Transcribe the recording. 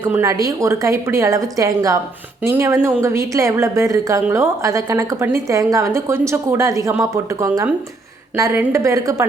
முன்னாடி ஒரு கைப்பிடி அளவு தேங்காய். நீங்கள் வந்து உங்கள் வீட்டில் எவ்வளோ பேர் இருக்காங்களோ அதை கணக்கு பண்ணி தேங்காய் வந்து கொஞ்சம் கூட அதிகமாக போட்டுக்கோங்க. நான் 2 பேருக்கு.